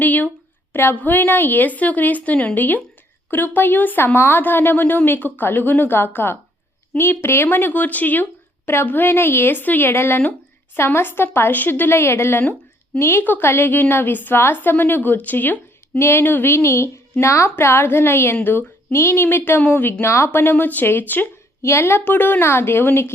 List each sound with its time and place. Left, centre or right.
0.0 s a sound: left
0.7 s a woman's voice: left
13.0 s a woman's voice: left
13.2 s a woman's voice: left
18.9 s a woman's voice: left
21.6 s a woman's voice: left